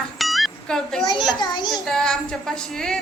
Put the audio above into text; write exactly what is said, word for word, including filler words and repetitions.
कळतंय तुला. तिथं आमच्या पाशी.